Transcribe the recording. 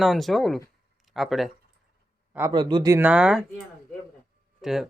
બનાવવાનું છે ઓલું આપણે દૂધીના તે.